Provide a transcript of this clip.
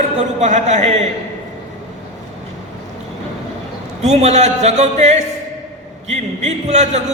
करू पाहत आहे. तू मला जगवतेस की मी तुला जगू?